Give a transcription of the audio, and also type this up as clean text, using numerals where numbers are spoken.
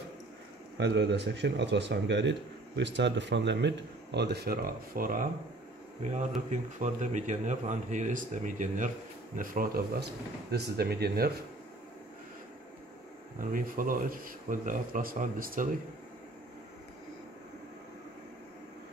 Hydrodissection, ultrasound guided. We start from the mid of the forearm. We are looking for the median nerve, and here is the median nerve in front of us. This is the median nerve, and we follow it with the ultrasound distally.